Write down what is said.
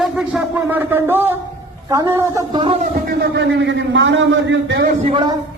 Electric shop ಮಾಡ್ಕೊಂಡು ಕನ್ನಡ ದೊಡ್ಡ ನಿಮಗೆ ನಿಮ್ಮ ಮಾನ ಮರ್ಯಾದೆ ಬೇವರ್ಸಿಗಳ.